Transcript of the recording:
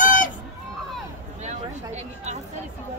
And I said if you